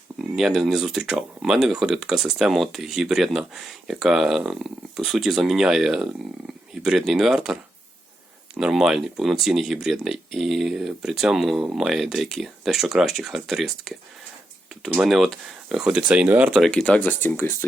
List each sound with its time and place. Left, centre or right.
0.2 s speech: centre
15.0 s speech: centre
15.8 s speech: centre
16.8 s speech: left
17.2 s speech: left